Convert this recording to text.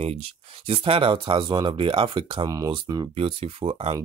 She stands out as one of the Africa's most beautiful and